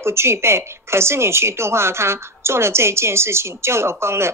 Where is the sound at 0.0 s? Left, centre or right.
Right.